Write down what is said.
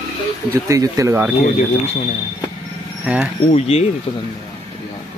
जूते जूते लगा रखे हैं। वो भी सोना है। वो ये पसंद है यार।